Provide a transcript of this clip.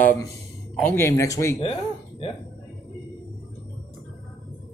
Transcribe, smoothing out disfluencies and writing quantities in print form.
Home game next week. Yeah.